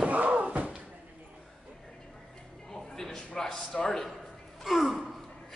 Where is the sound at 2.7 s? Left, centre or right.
Centre.